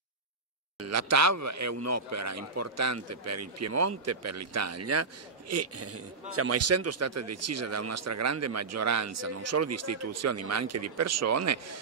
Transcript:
La TAV è un'opera importante per il Piemonte, per l'Italia e diciamo, essendo stata decisa da una stragrande maggioranza non solo di istituzioni ma anche di persone,